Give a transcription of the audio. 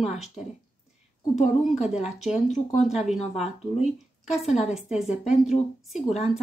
Cunoaștere, cu poruncă de la centru contra vinovatului ca să-l aresteze pentru siguranța.